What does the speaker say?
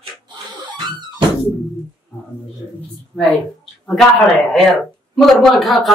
May, waan kaa xidhaya ciyaar. Madar baan kaa.